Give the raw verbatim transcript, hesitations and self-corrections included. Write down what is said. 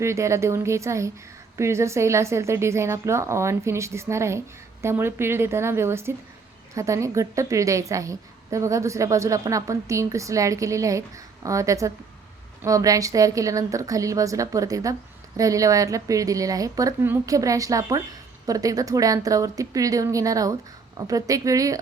पीळ द्यायला देऊन घ्यायचं आहे. पीळ जर सैल असेल तर डिझाईन आपलं अनफिनिश दिसणार आहे, त्यामुळे पीळ देताना व्यवस्थित हाताने घट्ट पीळ द्यायचा आहे. तर बघा, दुसऱ्या बाजूला पण आपण तीन क्रिस्टल ॲड केलेले आहेत. त्याचा ब्रँच तयार केल्यानंतर खालील बाजूला परत एकदा राहिलेल्या वायरला पीळ दिलेला आहे. परत मुख्य ब्रँचला आपण परत एकदा थोड्या अंतरावरती पीळ देऊन घेणार आहोत. प्रत्येक वेळी.